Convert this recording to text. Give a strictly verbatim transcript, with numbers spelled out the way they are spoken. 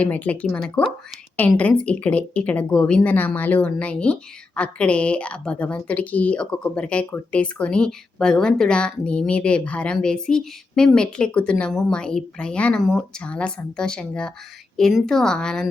మెట్లకి మనకు ఎంట్రన్స్ ఇక్కడే. ఇక్కడ గోవిందనామాలు ఉన్నాయి. అక్కడే ఆ భగవంతుడికి ఒక కొబ్బరికాయ కొట్టేసుకొని, భగవంతుడా నీ మీదే భారం వేసి మేము మెట్లు ఎక్కుతున్నాము. మా ఈ ప్రయాణము చాలా సంతోషంగా ఎంతో ఆనంద.